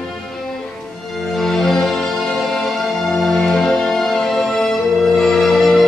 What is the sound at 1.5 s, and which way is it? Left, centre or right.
Music, centre.